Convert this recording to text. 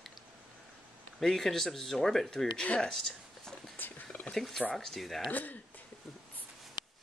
Maybe you can just absorb it through your chest. I think frogs do that.